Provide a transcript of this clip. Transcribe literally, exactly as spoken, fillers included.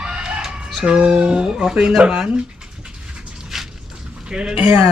So, okay naman. Ayan.